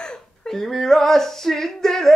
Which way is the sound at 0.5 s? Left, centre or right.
Centre.